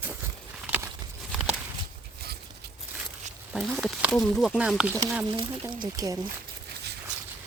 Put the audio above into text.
ไปเฮาก็ไปต้มลวกน้ำกินจักน้ำหนึ่ง เฮาจั่งไปแกง